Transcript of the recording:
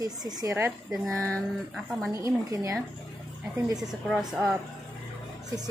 CC Red dengan apa manii mungkin ya. I think this is a cross of CC.